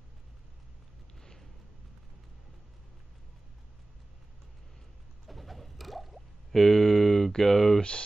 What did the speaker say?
Ooh, ghost.